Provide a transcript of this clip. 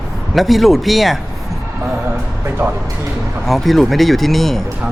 แล้วพี่หลุดพี่อ่ะ ไปจอดอีกที่นึงครับ อ๋อพี่หลุดไม่ได้อยู่ที่นี่ เดี๋ยวพา